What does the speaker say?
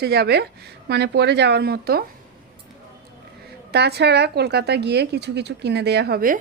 যাবে, মানে পরে যাওয়ার মতো। তাছাড়া কলকাতা গিয়ে কিছু কিছু কিনে দেয়া হবে।